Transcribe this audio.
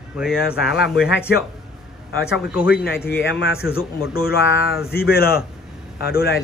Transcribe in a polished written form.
Với giá là 12 triệu. Trong cái cấu hình này thì em sử dụng một đôi loa JBL. Đôi này.